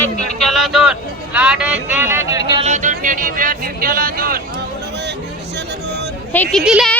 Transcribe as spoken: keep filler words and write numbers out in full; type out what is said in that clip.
दीडशेला दोन लाड आहे, सेल आहे, दीडशेला दोन, टेडी बिअर दीडशेला दोन. हे कितीला आहे?